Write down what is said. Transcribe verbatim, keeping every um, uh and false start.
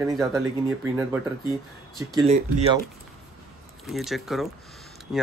नहीं जाता, लेकिन ये पीनट बटर की चिक्की ले लिया हूँ, ये चेक करो।